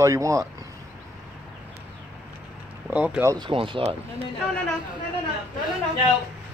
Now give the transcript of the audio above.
All you want. Well, okay, I'll just go inside. No, no, no, no, no, no, no, no, no, no, no. No.